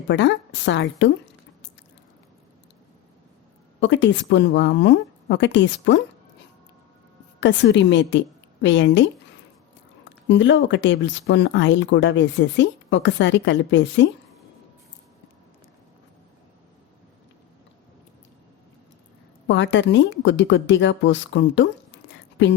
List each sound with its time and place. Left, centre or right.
0.1 s speech: left
3.8 s speech: left
7.3 s speech: left
10.2 s speech: left
19.5 s speech: left
22.1 s a sound: left